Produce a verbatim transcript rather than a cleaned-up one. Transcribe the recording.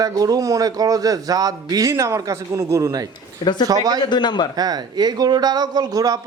গরু মনে করো যে জাতবিহীন আমার কাছে কোনো গরু নাই। এটা হচ্ছে সবাই দুই নাম্বার। হ্যাঁ, এই গরুটারও কল ঘোড়া।